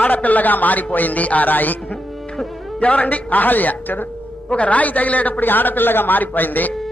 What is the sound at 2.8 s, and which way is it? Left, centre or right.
Speech, left.